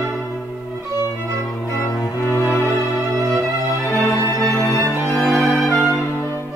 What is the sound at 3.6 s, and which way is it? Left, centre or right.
Music, left.